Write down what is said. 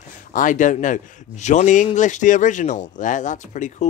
I don't know. Johnny English, the original. There, that's pretty cool.